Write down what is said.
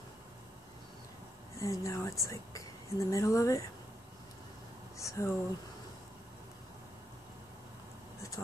And now it's like in the middle of it. So that's all.